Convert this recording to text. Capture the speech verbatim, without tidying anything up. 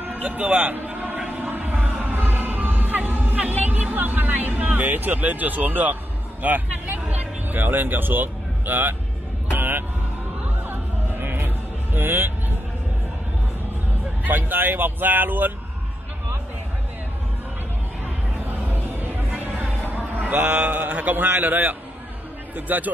Rất cơ bản. Ghế trượt lên trượt xuống được. Đây. Kéo lên kéo xuống. Đấy. Đấy. Ừ. Phanh tay bọc da luôn. Và cộng hai là đây ạ. Thực ra chỗ